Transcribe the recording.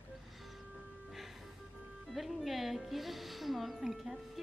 Hvilken Gitte? Hun er for en kat.